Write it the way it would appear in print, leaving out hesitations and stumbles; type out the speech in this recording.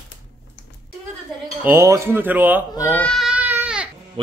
친구들 데리고. 어, 친구들 데려와. 어.